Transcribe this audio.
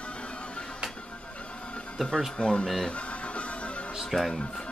The first form is Strength.